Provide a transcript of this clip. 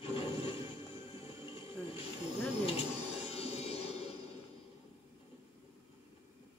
Okay.